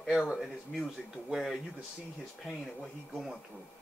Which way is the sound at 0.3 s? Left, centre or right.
Centre.